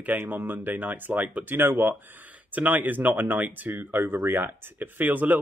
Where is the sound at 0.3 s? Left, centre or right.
Right.